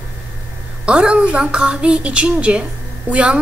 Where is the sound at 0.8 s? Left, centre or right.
Centre.